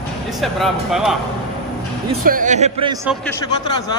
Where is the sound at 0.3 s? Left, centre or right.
Centre.